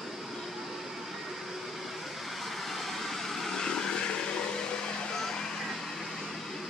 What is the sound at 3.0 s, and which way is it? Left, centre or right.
Vehicle, centre.